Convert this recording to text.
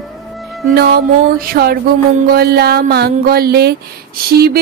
নমো সর্বমঙ্গলা মাঙ্গল্যে শিবে।